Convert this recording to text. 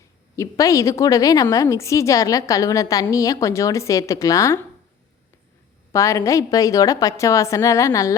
இப்போ இது கூடவே நம்ம மிக்சி ஜாரில் கழுவுன தண்ணியை கொஞ்சோண்டு சேர்த்துக்கலாம். பாருங்கள், இப்போ இதோட பச்சை வாசனைலாம் நல்லா